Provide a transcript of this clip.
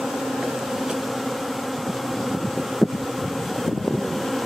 (no speech)